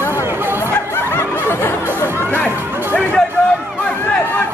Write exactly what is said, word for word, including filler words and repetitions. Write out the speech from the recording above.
Okay, here we go, guys. Right set, right.